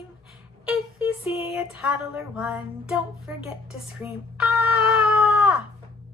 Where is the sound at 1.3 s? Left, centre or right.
Left.